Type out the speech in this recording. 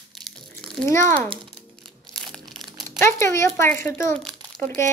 No. Este video es para YouTube, porque